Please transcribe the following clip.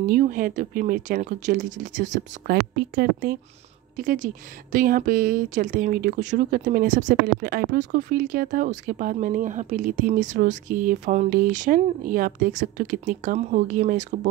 New है तो फिर मेरे चैनल को जल्दी जल्दी से सब्सक्राइब भी कर दें, ठीक है जी। तो यहाँ पे चलते हैं, वीडियो को शुरू करते हैं। मैंने सबसे पहले अपने आईब्रोज़ को फील किया था, उसके बाद मैंने यहाँ पे ली थी मिस रोज़ की ये फाउंडेशन। ये आप देख सकते हो कितनी कम हो गई है। मैं इसको।